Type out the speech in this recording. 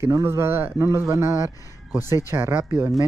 Que no nos van a dar cosecha rápido, en